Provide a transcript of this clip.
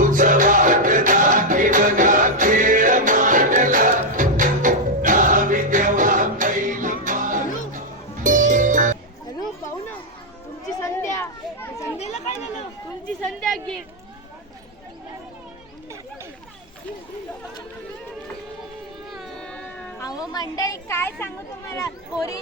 Hello, पाहू ना तुमची संध्या. संध्येला काय झालं? तुमची संध्या गे. अहो मंडळी, काय सांगू तुम्हाला, पोरी.